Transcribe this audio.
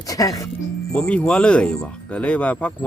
บ่มีหัวเลยบ่ ก็เลยว่าผักหั